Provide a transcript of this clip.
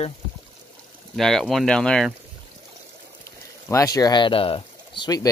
Now I got one down there. Last year I had a sweet.